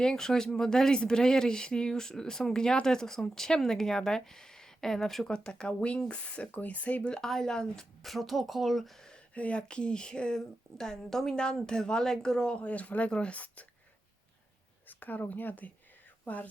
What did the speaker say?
Większość modeli z Breyer, jeśli już są gniade, to są ciemne gniade. Na przykład taka Wings, Sable Island, Protocol, jakiś ten Dominante, Valegro, chociaż Valegro jest skarogniady bardzo.